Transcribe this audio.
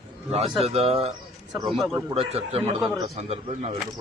ರಾಜ್ಯದ ಪ್ರಮುಖರು ಕೂಡ ಚರ್ಚೆ ಮಾಡಿದಂತ ಸಂದರ್ಭದಲ್ಲಿ ನಾವೆಲ್ಲರೂ.